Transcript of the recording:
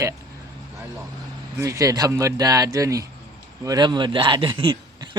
หลายรอบ ไม่ใช่ธรรมดาตัวนี้ บ่ธรรมดาตัวนี้